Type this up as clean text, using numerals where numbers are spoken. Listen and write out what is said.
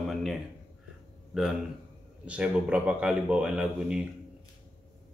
Zamannya. Dan saya beberapa kali bawain lagu ini.